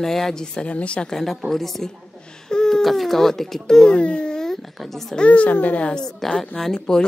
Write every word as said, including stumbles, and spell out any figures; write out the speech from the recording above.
Na yeye ajisalimisha akaenda polisi, tukafika wote kituoni, akajisalimisha mbele ya askari nani polisi.